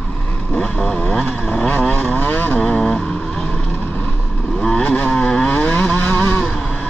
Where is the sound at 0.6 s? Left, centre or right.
Centre.